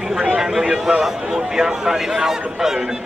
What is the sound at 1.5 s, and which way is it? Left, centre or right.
A man's voice, centre.